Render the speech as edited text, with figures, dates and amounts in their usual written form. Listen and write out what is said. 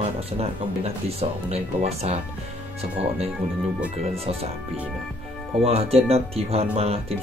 າດເອົາຊະນະກຳປູເຈຍນັດທີ 2 ໃນປະຫວັດສາດ ສະເພາະໃນຮຸ່ນອາຍຸບໍ່ເກີນ 23 ປີເນາະ. ເພາະວ່າເຈັດນັດທີ່ຜ່ານມາ ທີມ